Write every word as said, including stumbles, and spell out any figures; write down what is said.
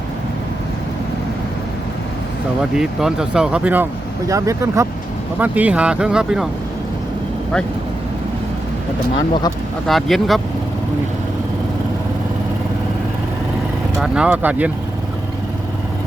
สวัสดีตอนเช้าๆครับพี่น้องพยายามเบ็ดกันครับ ประมาณตีห้าครึ่งครับพี่น้อง ไป ก็จะมานบ่ครับ อากาศเย็นครับมื้อนี้ อากาศหนาวอากาศเย็น